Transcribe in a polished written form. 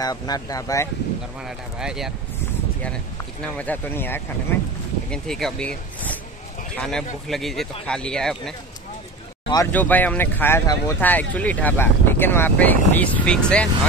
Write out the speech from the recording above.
अपना ढाबा है, नर्मदा ढाबा है यार। यार इतना मज़ा तो नहीं आया खाने में, लेकिन ठीक है, अभी खाने भूख लगी थी तो खा लिया है अपने। और जो भाई हमने खाया था वो था एक्चुअली ढाबा, लेकिन वहाँ पे लिस्ट फिक्स है।